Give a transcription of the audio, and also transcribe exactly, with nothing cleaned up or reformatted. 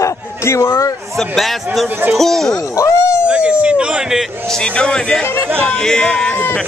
Keyword. Sebastopol. Look at she doing it. She doing it. Yeah.